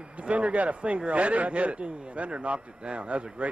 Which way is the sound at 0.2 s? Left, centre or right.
Right.